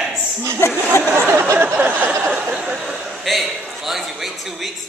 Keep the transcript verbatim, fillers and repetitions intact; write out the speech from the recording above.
Hey, as long as you wait two weeks,